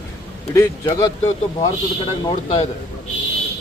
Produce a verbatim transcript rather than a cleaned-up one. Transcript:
ಇಡೀ ಜಗತ್ತು ಇವತ್ತು ಭಾರತದ ಕಡೆಗೆ ನೋಡ್ತಾ ಇದೆ.